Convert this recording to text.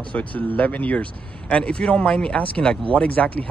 So it's 11 years. And if you don't mind me asking, like, what exactly